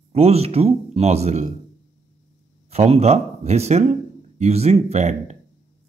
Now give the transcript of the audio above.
Close to nozzle from the vessel using pad.